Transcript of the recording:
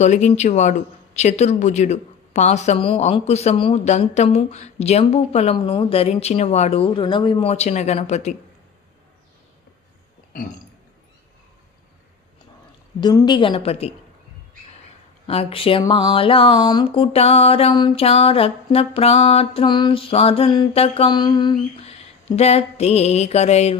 తొలగించువాడు, చతుర్భుజుడు, పాసము, అంకుశము, దంతము, జంబూఫలమును ధరించినవాడు రుణ విమోచన గణపతి. దుండి గణపతి. అక్షమాలాం కుటారం చ రత్నప్రాత్రం స్వదంతకం దత్తే.